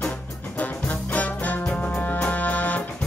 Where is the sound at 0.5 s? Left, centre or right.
Left.